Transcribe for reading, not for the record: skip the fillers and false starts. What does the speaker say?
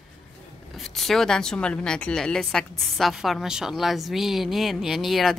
في 9 هانتوما البنات les sacs د السفر ما شاء الله زوينين، يعني راه.